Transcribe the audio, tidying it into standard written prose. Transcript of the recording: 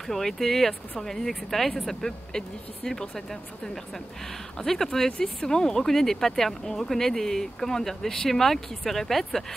Priorités, à ce qu'on s'organise, etc. Et ça, ça peut être difficile pour certaines personnes. Ensuite, quand on est autiste, souvent on reconnaît des patterns, on reconnaît des, comment dire, des schémas qui se répètent.